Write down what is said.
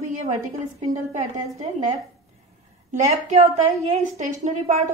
भी ये vertical spindle पे अटैच्ड है। लैप क्या होता है? ये स्टेशनरी पार्ट।